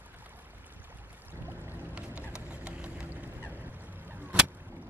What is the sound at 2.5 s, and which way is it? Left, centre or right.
Vehicle, right.